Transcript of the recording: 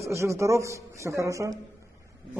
Жив-здоров, все хорошо?